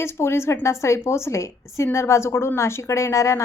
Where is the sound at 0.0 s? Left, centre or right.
Left.